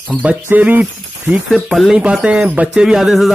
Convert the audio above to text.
बच्चे भी ठीक से पल नहीं पाते हैं, बच्चे भी आधे से।